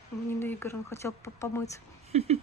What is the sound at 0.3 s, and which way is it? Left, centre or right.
Speech, centre.